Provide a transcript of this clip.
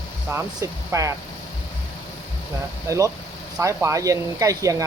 38นะในรถซ้ายขวาเย็นใกล้เคียงกัน